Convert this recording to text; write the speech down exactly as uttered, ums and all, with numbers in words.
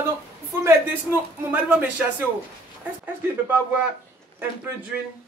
Il faut m'aider, sinon mon mari va me chasser. Oh. Est-ce, est-ce qu'il ne peut pas avoir un peu d'huile?